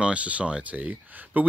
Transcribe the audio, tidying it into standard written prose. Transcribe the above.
Society, but we